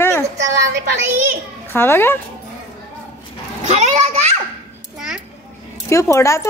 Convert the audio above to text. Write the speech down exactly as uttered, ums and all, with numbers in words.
चलानी पड़ेगी। खावेगा? खाएगा ना? क्यों फोड़ा तो?